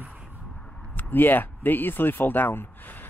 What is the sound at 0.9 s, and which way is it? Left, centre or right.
Speech, left.